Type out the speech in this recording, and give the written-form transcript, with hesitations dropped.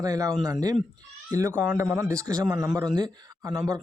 ఇలా ఉందండి. ఇల్లు కావాలంటే మాత్రం డిస్క్రిప్షన్ మన నంబర్ ఉంది, ఆ నంబర్.